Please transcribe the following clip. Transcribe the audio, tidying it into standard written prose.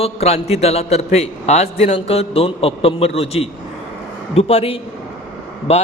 क्रांती दलातर्फे आज दिनांक 2 ऑक्टोबर रोजी दुपारी 12.